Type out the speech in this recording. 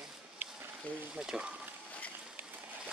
មកចុះ។